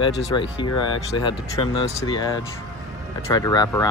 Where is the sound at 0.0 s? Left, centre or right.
Centre.